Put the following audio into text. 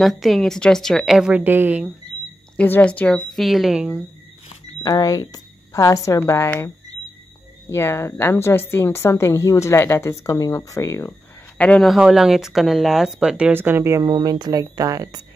Nothing. It's just your everyday. It's just your feeling. All right. Passerby. Yeah, I'm just seeing something huge like that is coming up for you. I don't know how long it's gonna last, but there's gonna be a moment like that.